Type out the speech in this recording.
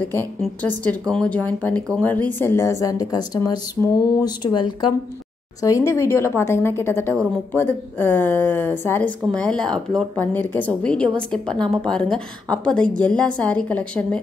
இருக்கேன். இன்ட்ரெஸ்ட் இருக்கவங்க ஜாயின் பண்ணிக்கோங்க. Resellers and customers most welcome. So இந்த வீடியோவில் பார்த்தீங்கன்னா கிட்டத்தட்ட ஒரு 30 சாரீஸ்க்கு மேலே அப்லோட் பண்ணியிருக்கேன். ஸோ வீடியோவை ஸ்கிப் பண்ணாமல் பாருங்கள். அப்போ தான் எல்லா சாரீ கலெக்ஷனுமே.